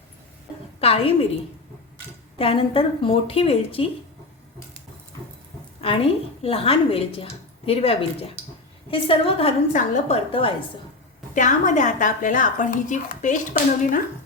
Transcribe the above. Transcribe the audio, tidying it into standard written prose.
काळी मिरी, त्यानंतर मोठी वेलची आणि लहान वेलच्या, हिरव्या वेलच्या, हे सर्व घालून चांगलं परतवायचं. त्यामध्ये आता आपल्याला आपण ही जी पेस्ट बनवली ना.